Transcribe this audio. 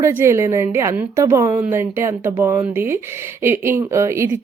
చేయలేనండి. అంత బాగుందంటే అంత బాగుంది. ఇది.